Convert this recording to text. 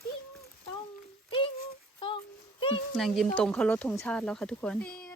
นางยิ้มตรงเคารพธงชาติแล้วค่ะทุกคน